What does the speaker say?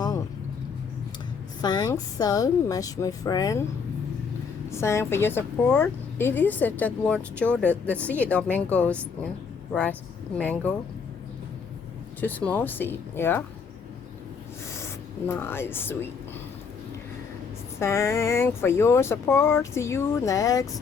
Thanks so much, my friend. Thanks for your support. This is I just want to show the seed of mangoes. Yeah. Ripe mango. Too small seed. Yeah. Nice, sweet. Thanks for your support. See you next.